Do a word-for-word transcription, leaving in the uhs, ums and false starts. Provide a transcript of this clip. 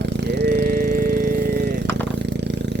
โอเค